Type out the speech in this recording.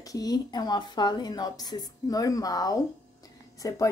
Aqui é uma Phalaenopsis normal. Você pode